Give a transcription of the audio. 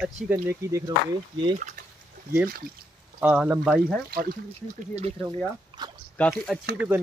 अच्छी गन्ने की देख रहे होंगे ये लंबाई है। और इसी तरीके से ये देख रहे होंगे आप काफ़ी अच्छी जो गन्ने।